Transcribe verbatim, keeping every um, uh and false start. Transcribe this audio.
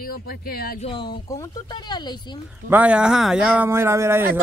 Digo, pues que yo con un tutorial le hicimos. Vaya, ajá, ya vamos a ir a ver a eso.